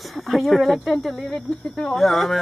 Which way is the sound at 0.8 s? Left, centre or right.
Centre.